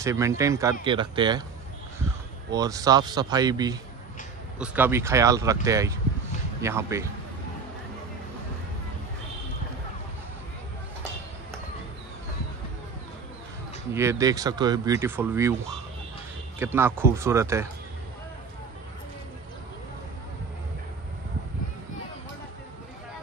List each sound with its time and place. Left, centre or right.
0.0 s speech: centre
2.5 s speech: centre
13.9 s speech: centre
16.5 s speech: centre